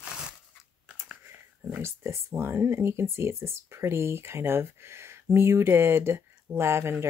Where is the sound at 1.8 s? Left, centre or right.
Right.